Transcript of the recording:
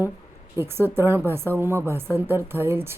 103 ભાષાઓમાં ભાષાંતર થયેલ છે.